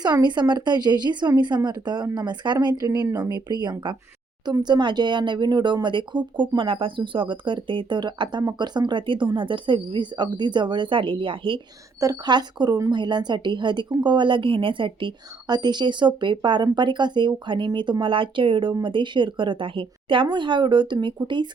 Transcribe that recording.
स्वामी समर्थ, जय जय स्वामी समर्थ. नमस्कार मैत्रिणींनो, मी प्रियंका तुमचं माझ्या या नवीन व्हिडिओमध्ये खूप खूप मनापासून स्वागत करते. तर आता मकर संक्रांती 2026 अगदी जवळच आलेली आहे. तर खास करून महिलांसाठी हळदी कुंकवाला घेण्यासाठी अतिशय सोपे पारंपरिक असे उखाणे मी तुम्हाला आजच्या व्हिडिओमध्ये शेअर करत आहे. त्यामुळे हा व्हिडिओ तुम्ही कुठेही